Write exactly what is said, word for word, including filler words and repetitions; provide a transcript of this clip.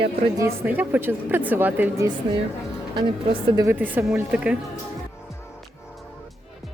Про Дісней. Я хочу працювати в Діснею, а не просто дивитися мультики.